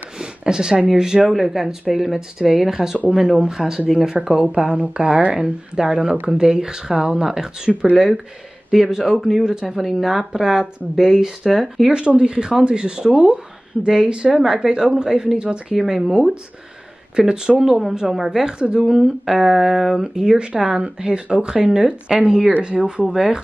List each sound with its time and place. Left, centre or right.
0.2 s speech: centre
1.3 s speech: centre
4.5 s speech: right; by 11.9 s centre
12.2 s speech: centre
13.1 s speech: right
14.0 s speech: centre
15.7 s speech: centre
17.1 s speech: centre
17.6 s speech: centre
18.6 s speech: centre